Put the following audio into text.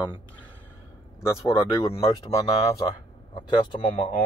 That's what I do with most of my knives. I test them on my